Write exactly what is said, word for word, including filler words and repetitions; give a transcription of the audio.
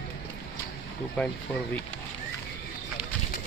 Two point four V.